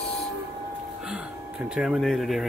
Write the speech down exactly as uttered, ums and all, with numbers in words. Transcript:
Contaminated area.